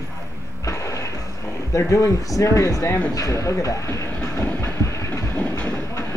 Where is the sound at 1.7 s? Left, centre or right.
Left.